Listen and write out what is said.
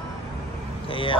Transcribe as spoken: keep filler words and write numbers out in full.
Thì.